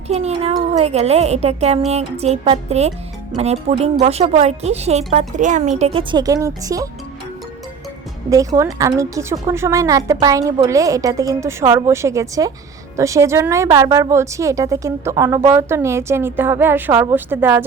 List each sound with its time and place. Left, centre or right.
0.1 s speech: right
8.3 s a woman's voice: centre